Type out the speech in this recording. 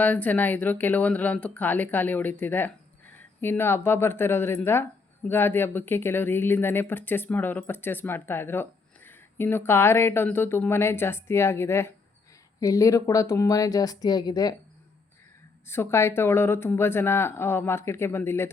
ಜನ ಇದ್ದರು. ಕೆಲವೊಂದರಲ್ಲಂತೂ ಖಾಲಿ ಖಾಲಿ ಹೊಡಿತಿದೆ. ಇನ್ನು ಹಬ್ಬ ಬರ್ತಿರೋದ್ರಿಂದ ಯುಗಾದಿ ಹಬ್ಬಕ್ಕೆ ಕೆಲವರು ಈಗಲಿಂದನೇ ಪರ್ಚೇಸ್ ಮಾಡೋರು ಪರ್ಚೇಸ್ ಮಾಡ್ತಾಯಿದ್ರು. ಇನ್ನು ಕಾಯಿ ರೇಟ್ ಅಂತೂ ತುಂಬಾ ಜಾಸ್ತಿ ಆಗಿದೆ. ಎಳ್ನೀರು ಕೂಡ ತುಂಬಾ ಜಾಸ್ತಿ ಆಗಿದೆ. ಸೊ ಕಾಯಿ ತೊಗೊಳ್ಳೋರು ತುಂಬ ಜನ ಮಾರ್ಕೆಟ್ಗೆ ಬಂದು ಇಲ್ಲೇ.